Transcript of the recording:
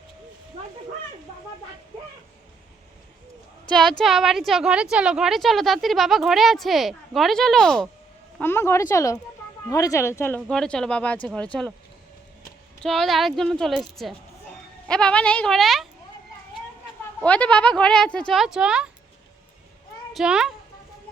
চ চ বাড়ি চ, ঘরে চলো, ঘরে চলো তাড়াতাড়ি, বাবা ঘরে আছে, ঘরে চলো আম্মা, ঘরে চলো, ঘরে চলো, চলো ঘরে চলো, বাবা আছে ঘরে, চলো চ। আরেকজন চলে এসছে। এ বাবা নেই ঘরে? ওই তো বাবা ঘরে আছে, চ চ চ।